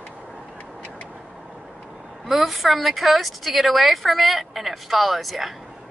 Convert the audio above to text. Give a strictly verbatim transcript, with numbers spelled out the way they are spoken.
Move from the coast to get away from it, and it follows you.